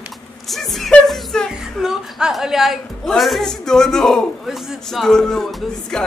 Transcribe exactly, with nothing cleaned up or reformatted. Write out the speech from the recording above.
She said, she said. No, I earlier I, oh shit. She don't know. Oh shit, no, She don't know. No, this cat.